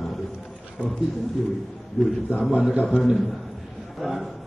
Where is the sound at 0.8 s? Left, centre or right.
Right.